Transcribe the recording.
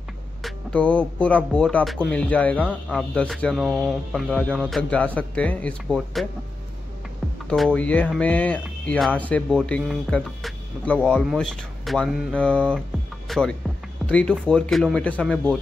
तो पूरा बोट आपको मिल जाएगा, आप 10 जनों 15 जनों तक जा सकते हैं इस बोट पे। तो ये हमें यहाँ से बोटिंग कर मतलब almost 3 to 4 kilometres हमें बोट।